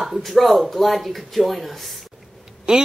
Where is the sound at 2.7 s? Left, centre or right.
Right.